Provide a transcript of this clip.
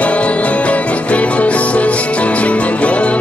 Be persistent in the work.